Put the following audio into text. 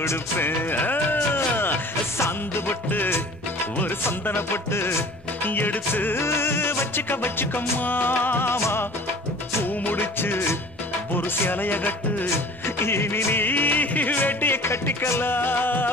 கொடுப்பேன். சாந்து பொட்டு ஒரு சந்தன பொட்டு எடுத்து வச்சுக்க வச்சுக்க மாமா. பூ முடிச்சு ஒரு சேலைய கட்டு, இனி நீ வேட்டிய கட்டிக்கலாம்.